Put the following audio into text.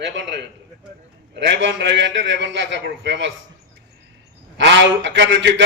Ray-Ban Ravi అంటారు. Ray-Ban Ravi అంటే Ray-Ban glass అప్పుడు ఫేమస్. అక్కడ నుంచి.